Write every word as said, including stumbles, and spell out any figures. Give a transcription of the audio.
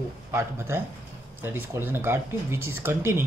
Part बताया, that is called as guard tube, which is containing.